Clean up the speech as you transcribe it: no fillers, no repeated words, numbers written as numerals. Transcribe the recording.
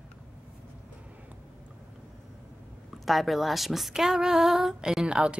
Fiberlash mascara, and I'll do